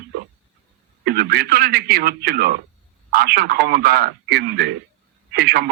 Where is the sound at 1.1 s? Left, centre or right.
Right.